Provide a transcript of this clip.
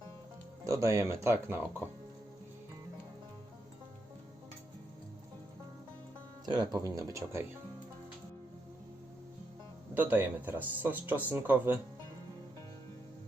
Dodajemy tak na oko. Tyle powinno być ok. Dodajemy teraz sos czosnkowy.